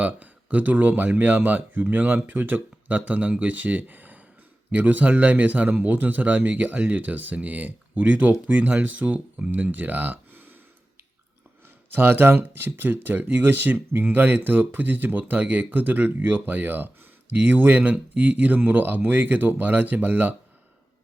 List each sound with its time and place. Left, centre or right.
0.0 s a man's voice: right
11.9 s a man's voice: right